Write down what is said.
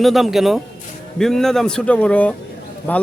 দাম কেন? বিভিন্ন দাম, ছোট বড়। ভালো।